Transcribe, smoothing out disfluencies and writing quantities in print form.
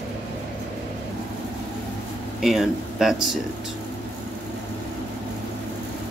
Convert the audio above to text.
And that's it.